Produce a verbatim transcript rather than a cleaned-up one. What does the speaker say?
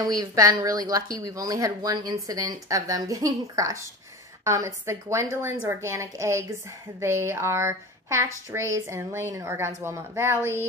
And we've been really lucky. We've only had one incident of them getting crushed. Um, it's the Gwendolyn's Organic Eggs. They are hatched, raised, and laid in Oregon's Willamette Valley.